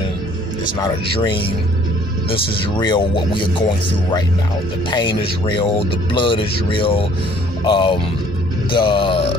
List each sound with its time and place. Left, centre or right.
0.8 s speech: centre